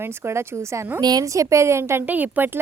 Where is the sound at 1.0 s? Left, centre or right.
Right.